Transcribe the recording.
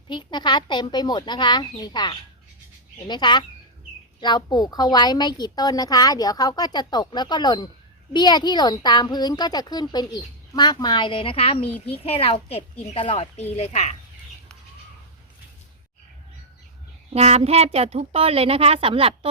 พริกนะคะ เต็มไปหมดนะคะ นี่ค่ะ เห็นไหมคะ เราปลูกเขาไว้ไม่กี่ต้นนะคะ เดี๋ยวเขาก็จะตกแล้วก็หล่น เบี้ยที่หล่นตามพื้นก็จะขึ้นเป็นอีกมากมายเลยนะคะ มีพริกให้เราเก็บกินตลอดปีเลยค่ะ งามแทบจะทุกต้นเลยนะคะสำหรับต้น